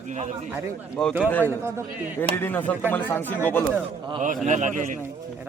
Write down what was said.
अरे. भाऊ, तिथे LED नसेल तर मला सांगशील गोपाल. हो, लागेल.